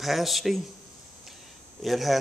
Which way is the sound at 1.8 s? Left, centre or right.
Centre.